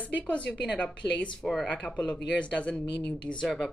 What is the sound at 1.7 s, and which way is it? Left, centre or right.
Speech, left.